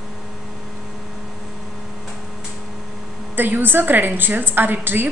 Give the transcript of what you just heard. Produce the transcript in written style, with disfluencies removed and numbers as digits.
The user credentials are retrieved